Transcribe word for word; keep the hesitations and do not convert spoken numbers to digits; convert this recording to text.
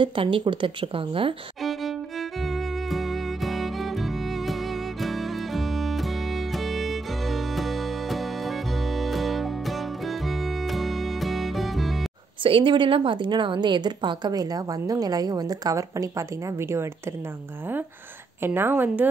தண்ணி கொடுத்துட்ருக்காங்க. ஸோ இந்த வீடியோலாம் பார்த்திங்கன்னா நான் வந்து எதிர்பார்க்கவே இல்லை. வந்தவங்க எல்லாரையும் வந்து கவர் பண்ணி பார்த்திங்கன்னா வீடியோ எடுத்திருந்தாங்க. நான் வந்து.